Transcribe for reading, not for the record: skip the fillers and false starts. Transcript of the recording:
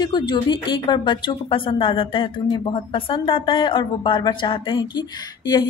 को जो भी एक बार बच्चों को पसंद आ जाता है तो उन्हें बहुत पसंद आता है और वो बार बार चाहते हैं कि यही।